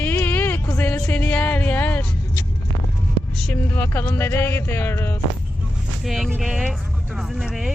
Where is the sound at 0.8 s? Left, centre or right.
Left.